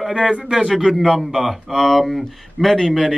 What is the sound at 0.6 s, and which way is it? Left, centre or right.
Speech, centre.